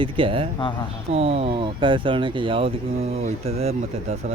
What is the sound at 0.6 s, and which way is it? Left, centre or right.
Speech, centre.